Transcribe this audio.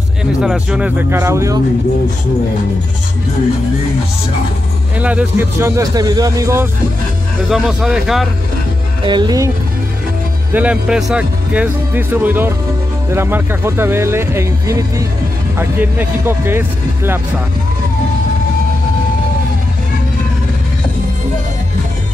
En instalaciones de Car Audio. En la descripción de este video, amigos, les vamos a dejar el link de la empresa que es distribuidor de la marca JBL e Infinity aquí en México, que es Clapsa.